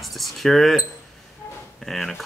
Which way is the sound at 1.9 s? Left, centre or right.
Centre.